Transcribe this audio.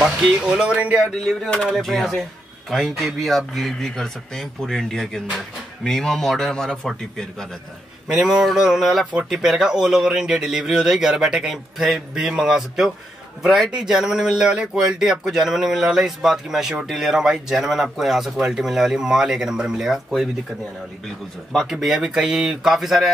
बाकी all over India delivery होने वाले अपने यहाँ से, कहीं के भी आप डिलीवरी कर सकते हैं पूरे इंडिया के अंदर। मिनिमम ऑर्डर हमारा 40 पेयर का रहता है। मिनिमम ऑर्डर होने वाला 40 पेयर का, all over India delivery हो जाएगी। घर बैठे कहीं पे भी मंगा सकते हो। वैरायटी जेन्युइन मिलने वाली, क्वालिटी आपको जेन्युइन मिलने वाला है, इस बात की मैं श्योरिटी ले रहा हूँ भाई। जेन्युइन आपको यहाँ से क्वालिटी मिलने वाली, माल एक नंबर मिलेगा, कोई भी दिक्कत नहीं आने वाली। बिल्कुल सर। बाकी भैया भी कई काफी सारे।